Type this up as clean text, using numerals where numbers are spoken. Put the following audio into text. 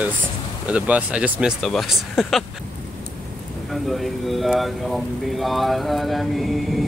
The bus, I just missed the bus. الحمد لله رب العالمين.